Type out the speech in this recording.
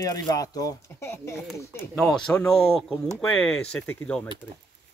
È arrivato? No, sono comunque 7 chilometri.